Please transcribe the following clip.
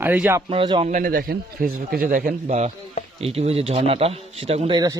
আর এই যে আপনারা যে অনলাইনে দেখেন, ফেসবুকে যে দেখেন বা ইউটিউবে যে ঝর্ণাটা, সীতাকুণ্ড, এটা।